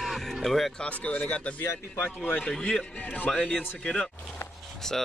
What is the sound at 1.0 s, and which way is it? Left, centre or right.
Speech, left.